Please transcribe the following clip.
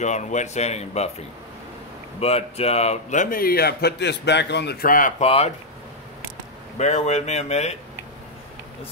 On wet sanding and buffing. But let me put this back on the tripod. Bear with me a minute. Let's